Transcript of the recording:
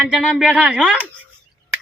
જણા બેઠા છો.